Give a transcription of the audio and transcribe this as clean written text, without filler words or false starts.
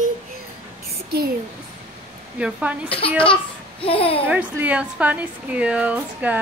Skills. Your funny skills? Where's Liam's funny skills, guys?